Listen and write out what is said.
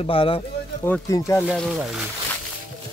12 और 3-4 लेयर और आएंगे।